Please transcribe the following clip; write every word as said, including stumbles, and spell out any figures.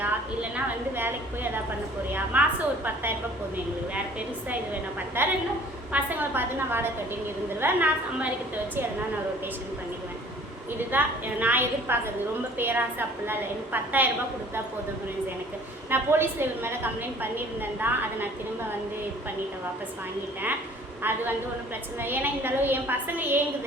இல்லைன்னா வந்து வேலைக்கு போய் எதாவது பண்ண போறியா? மாதம் ஒரு பத்தாயிரரூபா போதும் எங்களுக்கு, வேறு பெருசாக இது வேணாம். பத்தாயிரம் இருந்தால் பசங்களை பார்த்து நான் வாடகை கட்டின்னு இருந்துருவேன். நான் சம்பாதிக்கிறத வச்சு எதனா நான் ரொட்டேஷன் பண்ணிக்குவேன். இதுதான் நான் எதிர்பார்க்கறது. ரொம்ப பேராசை அப்படிலாம் இல்லை. எனக்கு பத்தாயிரரூபா கொடுத்தா போதும் ஃப்ரெண்ட்ஸ். எனக்கு நான் போலீஸில் இவர் மேலே கம்ப்ளைண்ட் பண்ணியிருந்தேன் தான், அதை நான் திரும்ப வந்து இது பண்ணிட்டேன், வாபஸ் வாங்கிட்டேன். அது வந்து ஒன்றும் பிரச்சனை இல்லை. ஏன்னா இந்த அளவு என் பசங்க ஏங்குது.